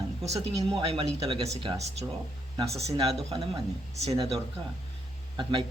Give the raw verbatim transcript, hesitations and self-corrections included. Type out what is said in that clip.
Kung sa tingin mo ay mali talaga si Castro, nasa Senado ka naman eh, senador ka. At may